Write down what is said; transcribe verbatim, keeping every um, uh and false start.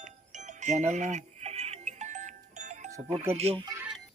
ચેનલના સપોર્ટ કરજો.